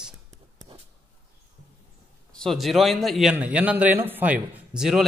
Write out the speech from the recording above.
So 0 ಇಂದ N, N ಅಂದರೆ ಏನು? 5. 0.